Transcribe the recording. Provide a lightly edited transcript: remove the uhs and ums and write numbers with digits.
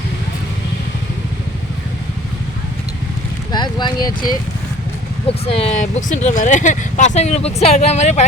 Back வாங்கியாச்சு. புக்ஸுன்ற மாதிரி பசங்களுக்கு புக்ஸ் எடுக்கிற மாதிரி.